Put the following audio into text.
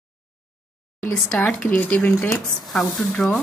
We'll start creative index, how to draw.